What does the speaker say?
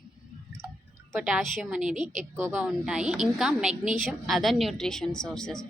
Potassium అనేది ఎక్కువగా ఉంటాయి. ఇంకా magnesium, other nutrition sources.